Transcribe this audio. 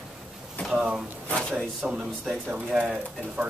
I say some of the mistakes that we had in the first.